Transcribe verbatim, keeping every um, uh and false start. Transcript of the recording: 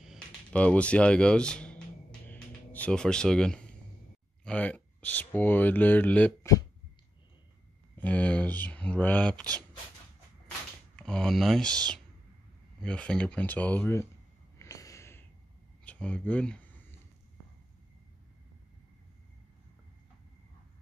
But we'll see how it goes. So far, so good. All right, spoiler lip is wrapped all nice. We got fingerprints all over it. It's all good.